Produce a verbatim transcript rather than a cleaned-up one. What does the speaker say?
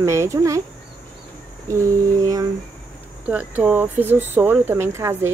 Remédio, né? E tô, tô, fiz um soro também caseiro.